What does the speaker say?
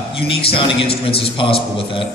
Unique sounding instruments as possible with that.